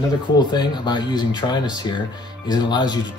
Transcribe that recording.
Another cool thing about using Trinus here is it allows you to